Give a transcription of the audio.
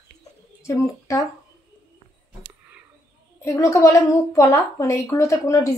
যে মুখটা, এগুলোকে বলে মুখ পলা, মানে এগুলোতে কোনো।